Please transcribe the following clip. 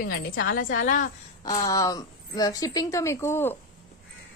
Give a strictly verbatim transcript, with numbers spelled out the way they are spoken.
అండి. చాలా చాలా షిప్పింగ్ తో మీకు.